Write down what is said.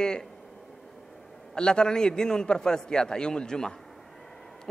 अल्लाह ताला ने ये दिन उन पर फ़र्ज़ किया था, यौमुल जुमा।